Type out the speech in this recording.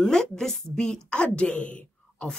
Let this be a day of